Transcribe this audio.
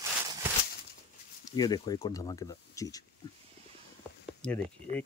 ये देखो एक और धमाकेदार चीज़, ये देखिए एक।